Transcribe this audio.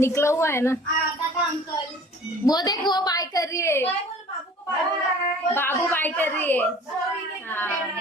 निकला हुआ है ना. वो देख, वो बाय कर रही है. बाबू बाय कर रही है. हाँ.